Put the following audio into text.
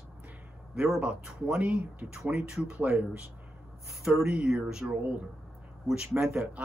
There were about 20 to 22 players 30 years or older, which meant that